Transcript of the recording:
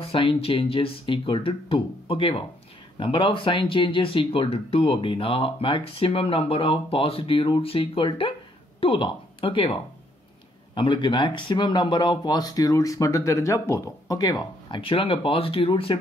Sign changes equal to 2, ஓகேவா? Number of sign changes equal to 2 அப்படின்னா maximum number of positive roots equal to 2 தான், ஓகேவா? நம்மளுக்கு maximum number of positive roots மட்டும் தெரிஞ்சால் போதும், ஓகேவா? ஆக்சுவலாக அங்கே பாசிட்டிவ் ரூட்ஸ்.